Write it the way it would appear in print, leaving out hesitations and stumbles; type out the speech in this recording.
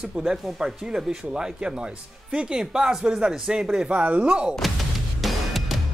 Se puder, compartilha, deixa o like, é nóis. Fiquem em paz, felicidade sempre, falou!